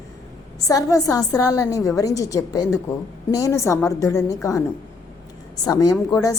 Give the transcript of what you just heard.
సర్వశాస్త్రాలని వివరించి చెప్పేందుకు నేను సమర్థుడిని కాను. సమయం కూడా.